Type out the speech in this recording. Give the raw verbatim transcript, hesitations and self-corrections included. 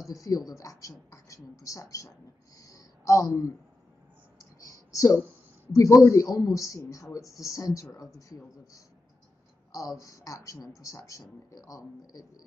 The field of action, action and perception. Um, so we've already almost seen how it's the center of the field of, of action and perception. Um, it,